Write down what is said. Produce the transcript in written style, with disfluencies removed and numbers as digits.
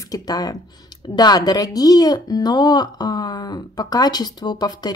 Китая. Да, дорогие, но по качеству, повторю.